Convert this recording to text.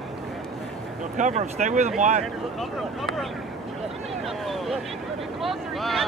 Go cover him. Stay with him, Wyatt.